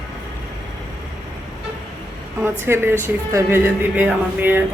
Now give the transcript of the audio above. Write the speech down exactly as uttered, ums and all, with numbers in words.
আমার ছেলে এসে ইফতার ভেজে দিবে, আমার মেয়ে।